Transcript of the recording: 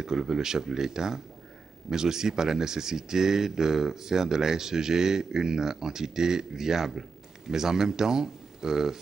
Que le veut le chef de l'État, mais aussi par la nécessité de faire de la SEG une entité viable. Mais en même temps,